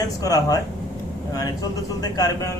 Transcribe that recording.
Change করা হয়, মানে চলতে চলতে কার্বি।